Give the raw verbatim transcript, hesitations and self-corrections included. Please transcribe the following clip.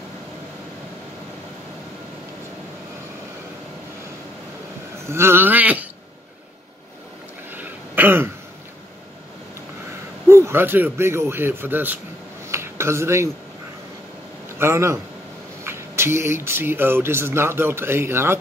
Woo, I took a big old hit for this one. Because it ain't, I don't know. T H C O. This is not Delta eight. And I